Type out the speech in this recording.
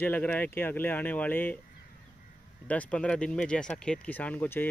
मुझे लग रहा है कि अगले आने वाले 10-15 दिन में जैसा खेत किसान को चाहिए।